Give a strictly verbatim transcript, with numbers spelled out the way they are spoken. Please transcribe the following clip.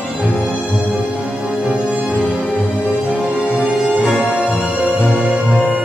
(no speech)